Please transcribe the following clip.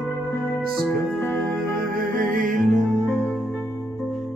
Skyline.